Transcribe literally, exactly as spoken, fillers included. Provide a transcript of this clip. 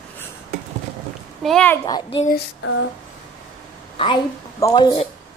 Then I got this uh, eyeball.